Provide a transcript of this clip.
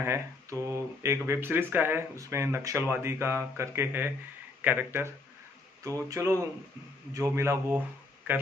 है। तो एक वेब सीरीज़ का है, उसमें नक्सलवादी का करके है कैरेक्टर। तो चलो जो मिला वो कर।